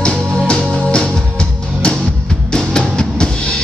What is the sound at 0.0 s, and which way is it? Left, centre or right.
Music, centre.